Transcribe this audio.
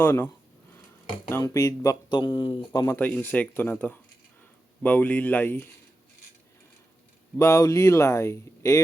No? Ng feedback tong pamatay insekto na to. Baulilay. Baulilay.